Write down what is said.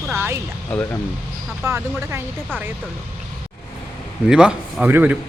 ആയില്ല. അതെ. അപ്പൊ അതും കൂടെ കഴിഞ്ഞിട്ടേ പറയത്തുള്ളൂ. നീ വാ, അവർ വരും.